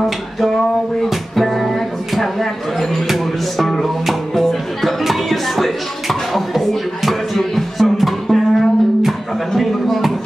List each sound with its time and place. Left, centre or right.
1.3 s music: centre
3.1 s music: centre
9.6 s a sound: centre